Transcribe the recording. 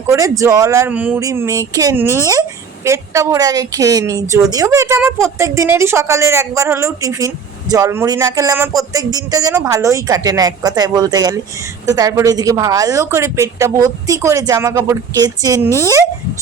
করে জল আর মুড়ি মেখে নিয়ে পেটটা ভরে আগে খেয়ে নিই। যদিও বা এটা আমার প্রত্যেক দিনেরই সকালের একবার হলেও টিফিন, জল মুড়ি না খেলে আমার প্রত্যেক দিনটা যেন ভালোই কাটে না এক কথায় বলতে গেলে। তো তারপরে এদিকে ভালো করে পেটটা ভর্তি করে জামা কাপড় কেচে নিয়ে।